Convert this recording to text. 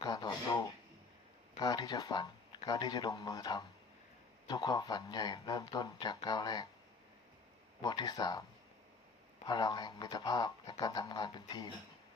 การต่อสู้ กล้าที่จะฝัน กล้าที่จะลงมือทำ ทุกความฝันใหญ่เริ่มต้นจากก้าวแรก บทที่ 3 พลังแห่งมิตรภาพและการทำงานเป็นทีม